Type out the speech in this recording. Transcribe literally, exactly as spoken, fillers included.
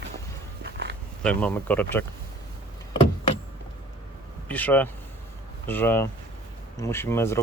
Tutaj mamy koreczek. Pisze, że musimy zrobić.